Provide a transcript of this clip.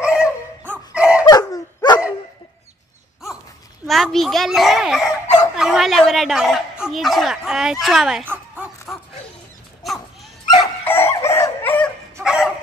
वहाँ बीगल है और वहाँ लैब्राडोर है। ये चुआवा है।